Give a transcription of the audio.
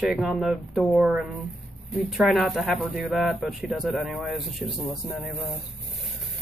On the door, and we try not to have her do that, but she does it anyways, and she doesn't listen to any of us.